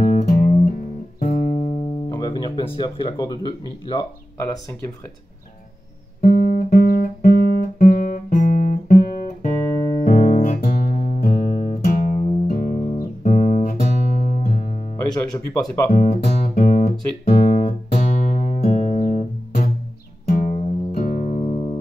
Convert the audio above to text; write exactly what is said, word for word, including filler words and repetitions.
Et on va venir pincer après la corde de mi, la, à la cinquième frette. Vous voyez, j'appuie pas, c'est pas. C'est.